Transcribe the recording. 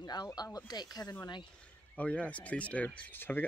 I'll update Kevin when I. Oh yes, please do. Have you got